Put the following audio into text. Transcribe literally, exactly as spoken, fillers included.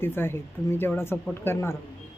आहे. तुम्ही जेवढा सपोर्ट करणार.